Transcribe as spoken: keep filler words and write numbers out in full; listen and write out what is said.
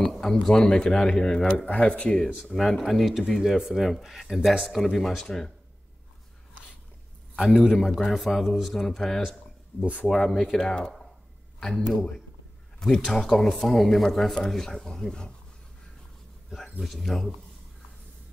I'm gonna make it out of here, and I, I have kids, and I, I need to be there for them, and that's gonna be my strength. I knew that my grandfather was gonna pass before I make it out. I knew it. We talk on the phone, me and my grandfather, he's like, well, you know, like, you know,